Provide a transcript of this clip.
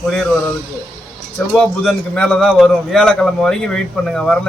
Courier வர்றதுக்கு. செவ்வாய் புதனுக்கு மேலே தான் வரும். வியாழக்கிழமை வரைக்கும் வெயிட் பண்ணுங்கள். வரல.